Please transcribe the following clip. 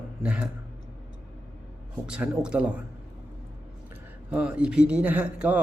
นะฮะ6ชั้นอกตลอด ก็ EP นี้นะฮะก็